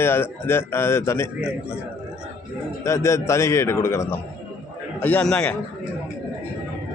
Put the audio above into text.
தனி தணிகை கொடுக்குறேன். ஐயா இந்தாங்க.